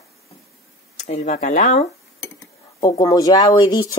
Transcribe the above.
El bacalao, o como ya os he dicho